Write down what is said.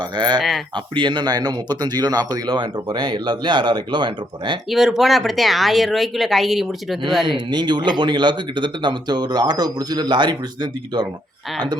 அப்படி என்ன, நான் என்ன 35 கிலோ 40 கிலோ வாங்கிட்டு போறேன்? எல்லாத்துலயும் அரை அரை கிலோ வாங்கிட்டு போறேன். இவர் போனா அப்படித்தான் 1000 ரூபாய்க்குள்ள காய்கறி முடிச்சிட்டு வந்துருவாரு. நீங்க உள்ள போனீங்களாக்கு கிட்டத்தட்ட நம்ம ஒரு ஆட்டோ பிடிச்சி இல்ல லாரி பிடிச்சி தான் தூக்கிட்டு வரணும். அந்த.